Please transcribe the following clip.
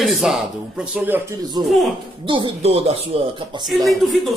Hostilizado, o professor lhe hostilizou. Pronto. Duvidou da sua capacidade. Ele nem duvidou.